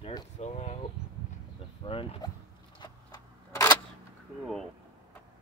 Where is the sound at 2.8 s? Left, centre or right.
Centre.